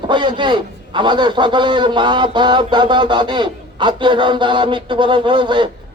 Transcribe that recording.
হয়েছি। আমাদের সকলের মা বাপ দাদা দাদি আত্মীয় স্বজন যারা মৃত্যুবরণ করেছে।